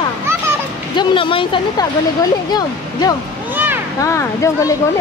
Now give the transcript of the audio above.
Jom nak main sana tak? Golek-golek jom. Jom. Ha, jom golek-golek.